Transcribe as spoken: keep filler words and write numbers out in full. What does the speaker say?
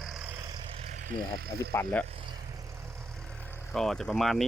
นี่ครับอันที่ปั่นแล้ว ก็จะประมาณนี้